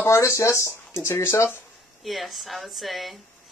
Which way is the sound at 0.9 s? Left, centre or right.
Left.